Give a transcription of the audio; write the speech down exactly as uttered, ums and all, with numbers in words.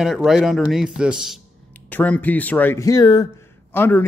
It right underneath this trim piece right here, underneath.